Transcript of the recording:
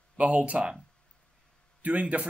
the whole time, doing different.